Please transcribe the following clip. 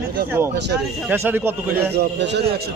গম। খেসারি কত করে? ফেসারি 100।